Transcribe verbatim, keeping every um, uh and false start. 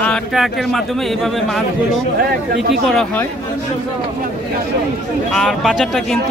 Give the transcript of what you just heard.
ট্রাকের মাধ্যমে এইভাবে মাছগুলো বিক্রি করা হয়। আর বাজারটা কিন্তু।